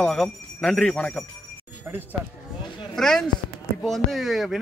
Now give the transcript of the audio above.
நன்றி, வணக்கம். ஃப்ரெண்ட்ஸ், இப்போ வந்து.